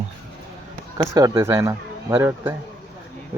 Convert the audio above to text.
कसं काय वाटतंय सायना? भारी वाटतंय.